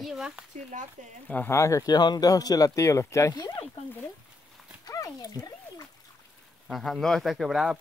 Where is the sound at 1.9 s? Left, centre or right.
Left.